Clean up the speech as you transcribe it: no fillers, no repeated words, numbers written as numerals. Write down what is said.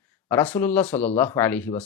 রাসূলুল্লাহ সাল্লাল্লাহু আলাইহি।